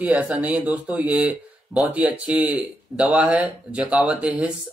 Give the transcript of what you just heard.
ऐसा नहीं है दोस्तों, ये बहुत ही अच्छी दवा है ज़कावत हिस्स।